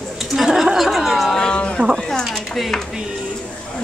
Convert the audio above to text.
Hi, baby.